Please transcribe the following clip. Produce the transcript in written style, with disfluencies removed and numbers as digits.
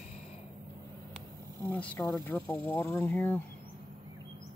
I'm going to start a drip of water in here.